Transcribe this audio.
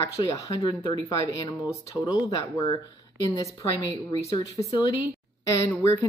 Actually 135 animals total that were in this primate research facility. And we're